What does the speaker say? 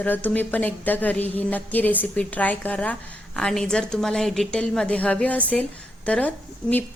तर तुम्ही पण एकदा घरी ही नक्की रेसिपी ट्राय करा आणि जर तुम्हाला हे डिटेलमध्ये हवे असेल तर मी.